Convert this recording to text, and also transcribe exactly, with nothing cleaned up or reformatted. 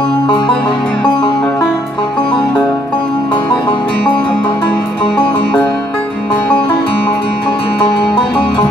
(no speech)